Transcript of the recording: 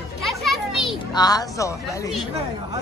That's me. Arrasou, belíssimo.